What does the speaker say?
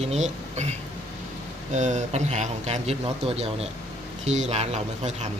ทีนี้ ปัญหาของการยึดน็อตตัวเดียวเนี่ยที่ร้านเราไม่ค่อยทำ